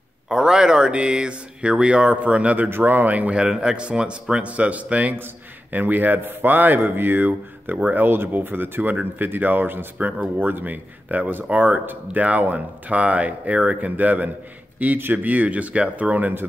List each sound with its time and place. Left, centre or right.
0.3 s speech: centre; by 2.7 s right
2.7 s speech: right
3.3 s speech: centre
5.2 s speech: right
15.2 s speech: right